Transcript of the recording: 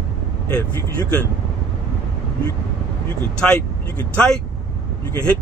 If you can type, you can hit.